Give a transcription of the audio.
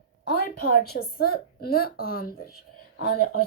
Ay parçasını andırır. Yani.